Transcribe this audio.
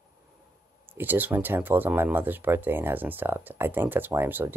It just went tenfold on my mother's birthday and hasn't stopped. I think that's why I'm so